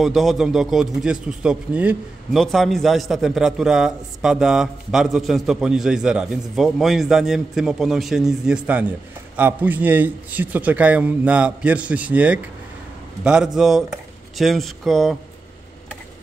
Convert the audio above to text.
Dochodzą do około 20 stopni, nocami zaś ta temperatura spada bardzo często poniżej zera, więc moim zdaniem tym oponom się nic nie stanie. A później ci, co czekają na pierwszy śnieg, bardzo ciężko.